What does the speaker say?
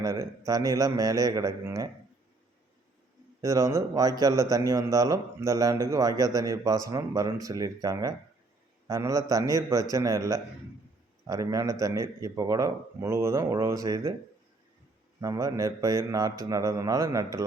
கிணறு. தண்ணியெலாம் மேலேயே கிடக்குங்க. இதில் வந்து வாய்க்காலில் தண்ணி வந்தாலும் இந்த லேண்டுக்கு வாய்க்கால் தண்ணீர் பாசனம் வரும்னு சொல்லியிருக்காங்க. அதனால் தண்ணீர் பிரச்சனை இல்லை, அருமையான தண்ணீர். இப்போ கூட முழுவதும் உழவு செய்து நம்ம நெற்பயிர் நாற்று நடுறதுனால நட்டுலாம்.